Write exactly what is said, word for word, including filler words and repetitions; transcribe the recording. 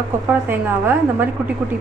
கொப்பரை தேங்காவை இந்த மாதிரி குட்டி குட்டி.